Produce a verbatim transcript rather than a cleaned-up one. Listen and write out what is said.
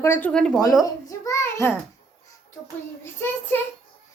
করে একটুখানি বলো। হ্যাঁ। চকুলি ভেসেছে।